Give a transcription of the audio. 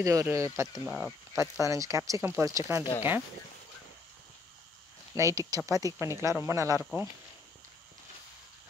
இது ஒரு 10-15 கேப்சிகம் பொரிச்சுக்கலான் இருக்கேன். நைட்டுக்கு சப்பாத்திக்கு பண்ணிக்கலாம், ரொம்ப நல்லாயிருக்கும்.